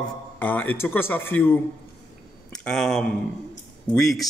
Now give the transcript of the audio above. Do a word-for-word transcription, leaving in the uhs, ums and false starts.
Uh, it took us a few um, weeks.